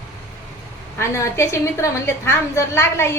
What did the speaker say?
आणि त्याचे मित्र म्हणले, थांब, जर लागला.